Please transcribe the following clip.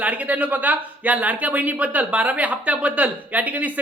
लाडके ताईंनो बघा, या लाडक्या बहिणीबद्दल 12व्या हप्त्याबद्दल या ठिकाणी.